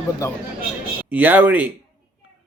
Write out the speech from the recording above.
यावेळी.